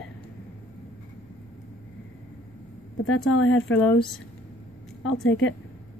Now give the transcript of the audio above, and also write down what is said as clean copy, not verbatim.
But that's all I had for those. I'll take it.